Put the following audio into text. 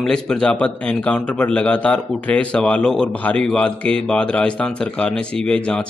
Kamlesh Prajapat encounter पर लगातार उठ रहे सवालों और भारी विवाद के बाद राजस्थान सरकार ने सीबीआई जांच।